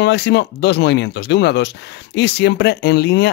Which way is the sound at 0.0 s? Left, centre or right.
Left.